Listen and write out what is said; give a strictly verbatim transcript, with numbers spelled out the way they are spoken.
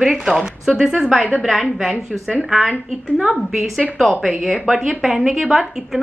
Top. So this is by the brand Van Heusen and इतना basic top है ये, but ये पहनने के बाद इतना।